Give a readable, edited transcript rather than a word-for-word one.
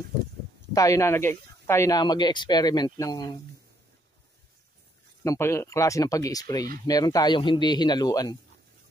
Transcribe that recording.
Tayo na mag-experiment ng klase ng pag-i-spray. Meron tayong hindi hinaluan.